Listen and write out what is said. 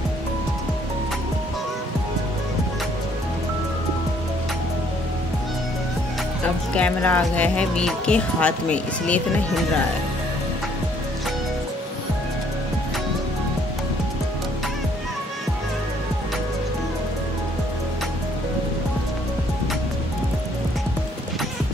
अब कैमरा आ गया है वीर के हाथ में, इसलिए इतना हिल रहा है।